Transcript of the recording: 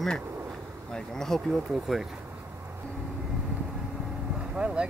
Come here. Like, I'm gonna help you up real quick. My leg.